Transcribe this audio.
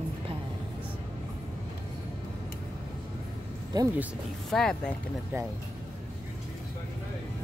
Pies. Them used to be fried back in the day.